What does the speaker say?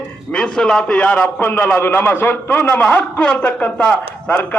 ಮೀಸಲಾತಿ ಯಾರ ಅಪ್ಪಂದಲ್ಲ, ಅದು ನಮ್ಮ ಸೊತ್ತು, ನಮ್ಮ ಹಕ್ಕು ಅಂತಕ್ಕಂಥ ಸರ್ಕಾರ.